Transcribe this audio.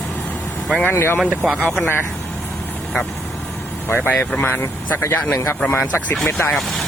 ไม่งั้นเดี๋ยวมันจะกวากเอาคันนา ครับ ถอยไปประมาณสักระยะหนึ่งครับ ประมาณสัก10 เมตรได้ครับ